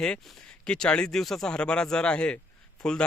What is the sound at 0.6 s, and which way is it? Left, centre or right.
A man's voice, centre.